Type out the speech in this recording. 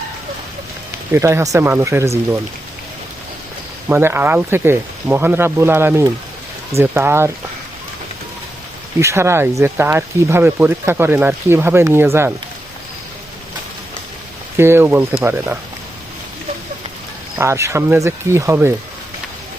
এটাই হচ্ছে মানুষের জীবন। মানে আড়াল থেকে মহান রাব্বুল আলামিন যে তার ইশারায় যে কার কিভাবে পরীক্ষা করেন আর কিভাবে নিয়ে যান, কেউ বলতে পারে না। আর সামনে যে কি হবে।